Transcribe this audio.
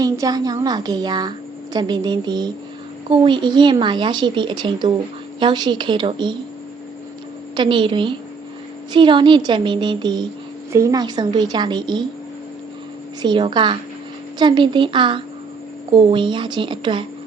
ချိန်ကြာညောင်းလာခဲ့ရာကြံပင်သင်းသည်ကိုဝင်အရင်မှရရှိသည့်အချိန်သို့ရောက်ရှိခဲ့တော့၏။တနေ့တွင်စီတော်နှင့်ကြံပင်သင်းသည်ဈေး၌ဆုံတွေ့ကြလေ၏။စီတော်ကကြံပင်သင်းအားကိုဝင်ရခြင်းအတွက်။